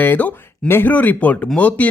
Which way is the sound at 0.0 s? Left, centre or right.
Left.